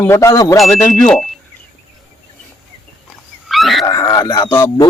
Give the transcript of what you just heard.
મોટા તો ભૂરા ભાઈ, તમે પીવો. હા, એટલે આ તો બહુ.